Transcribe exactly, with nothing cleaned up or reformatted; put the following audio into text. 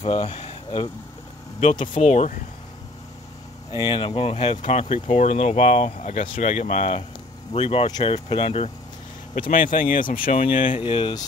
Uh, uh, built the floor, and I'm gonna have concrete poured in a little while. I got still gotta get my rebar chairs put under. But the main thing is I'm showing you is.